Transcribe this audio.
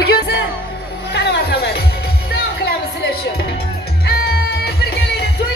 Bugun qani marhamat. Davom qilamiz sizlar uchun. Birgalikda to'y.